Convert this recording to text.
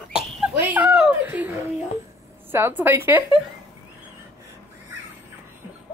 Wait, is that my area? Sounds like it.